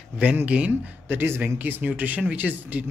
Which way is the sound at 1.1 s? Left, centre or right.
Right.